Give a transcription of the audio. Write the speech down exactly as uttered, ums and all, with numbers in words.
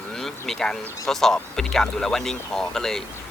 มีการทดสอบพฤติกรรมดูแล้วว่านิ่งพอก็เลย